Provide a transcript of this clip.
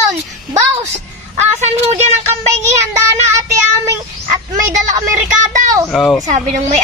Boss, asan ho dyan ang kambing ihanda na at aming at may dala kami rekado. Oh. Sabi ng may